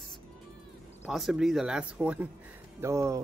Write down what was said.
Possibly the last one, though.